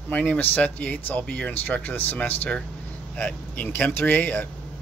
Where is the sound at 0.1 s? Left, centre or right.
Left.